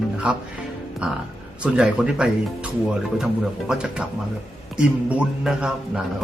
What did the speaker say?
นะครับ ส่วนใหญ่คนที่ไปทัวร์หรือไปทำบุญกับผมก็จะกลับมาแบบอิ่มบุญนะครับนะแล้ว